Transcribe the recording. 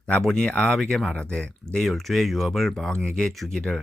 나봇이 아합에게 말하되 내 열조의 유업을 왕에게 주기를.